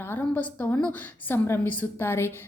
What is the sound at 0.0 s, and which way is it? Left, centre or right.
A woman's voice, left.